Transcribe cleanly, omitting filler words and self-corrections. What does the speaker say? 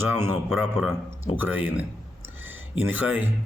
Державного прапора України. І нехай.